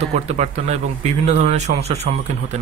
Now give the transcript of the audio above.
করতে পারতেন না এবং বিভিন্ন ধরনের সমস্যার সম্মুখীন হতেন।